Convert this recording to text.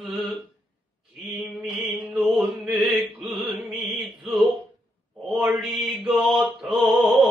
君の恵みぞありがた。